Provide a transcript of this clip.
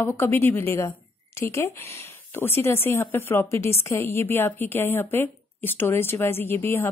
वो कभी नहीं मिलेगा, ठीक है। तो उसी तरह से यहाँ पे फ्लॉपी डिस्क है, ये भी आपकी क्या है यहाँ पे स्टोरेज डिवाइस है, ये भी यहाँ।